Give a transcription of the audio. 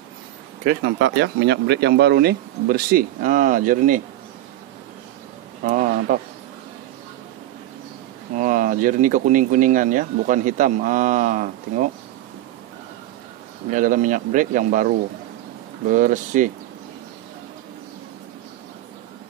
Okey, nampak ya, minyak brake yang baru ni bersih, jernih. Nampak. Jernih kekuning-kuningan ya, bukan hitam. Tengok. Ini adalah minyak brake yang baru, bersih.